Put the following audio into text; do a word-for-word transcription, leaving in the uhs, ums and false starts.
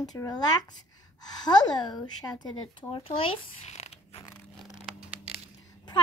To relax. Hello, shouted the tortoise.